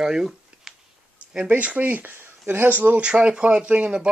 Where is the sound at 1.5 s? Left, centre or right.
Right.